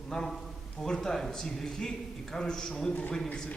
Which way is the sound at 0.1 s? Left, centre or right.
Centre.